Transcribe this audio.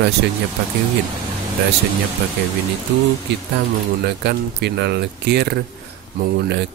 Rahasianya pakai win. Rahasianya pakai win itu kita menggunakan final gear, menggunakan.